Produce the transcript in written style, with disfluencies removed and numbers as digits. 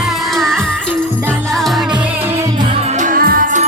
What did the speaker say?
દલડે.